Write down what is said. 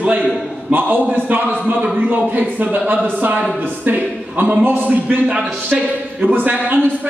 Later, my oldest daughter's mother relocates to the other side of the state. I'm emotionally bent out of shape. It was that unexpected.